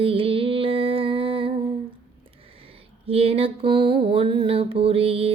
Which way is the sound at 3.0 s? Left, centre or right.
Right.